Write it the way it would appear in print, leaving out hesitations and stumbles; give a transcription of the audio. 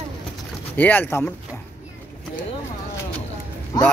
ఏ వాళ్ళ తమ్ముడు.